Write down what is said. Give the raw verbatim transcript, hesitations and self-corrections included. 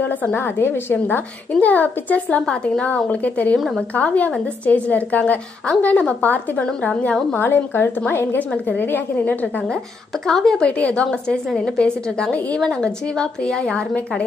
சொன்ன அதே விஷயம் தான். இந்த பிக்சர்ஸ்லாம் பார்த்தீங்கன்னா உங்களுக்கே தெரியும், நம்ம காவ்யா வந்து ஸ்டேஜில் இருக்காங்க. அங்கே நம்ம பார்த்திபனும் ரம்யாவும் மாலையும் கழுத்துமா என்கேஜ்மெண்ட்க்கு ரெடியாகி நின்றுட்டு இருக்காங்க. இப்போ காவ்யா போயிட்டு ஏதோ அங்கே ஸ்டேஜில் நின்று பேசிட்டு இருக்காங்க. ஈவன் அங்கே ஜீவா பிரியா யாருமே கிடையாது.